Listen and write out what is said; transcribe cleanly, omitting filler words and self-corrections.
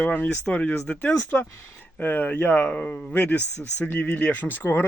Вам історію з дитинства. Я виріс в селі Вілія Шумського.